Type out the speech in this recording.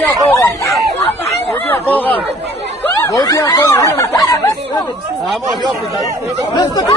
אחורה. זוזי אחורה. זוזי אחורה. תעמוד, יופי.